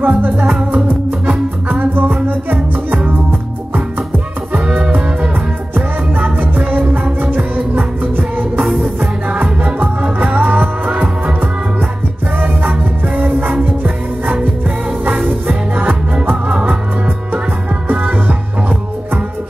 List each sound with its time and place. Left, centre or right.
0.0 s music: right
1.7 s music: right
5.8 s music: right
6.7 s music: right
12.4 s music: right
15.7 s music: right
17.8 s music: right